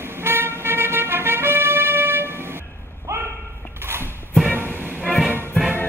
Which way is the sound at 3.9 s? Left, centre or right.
Right.